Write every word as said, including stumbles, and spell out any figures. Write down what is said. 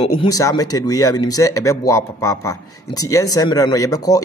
Wohu saa method wei a, menim sɛ ɛbɛboa wo papaapa. Nti yɛnsɛ mmerɛ no, yɛbɛkɔ.